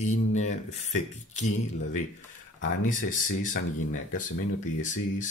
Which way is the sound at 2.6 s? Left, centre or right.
Left.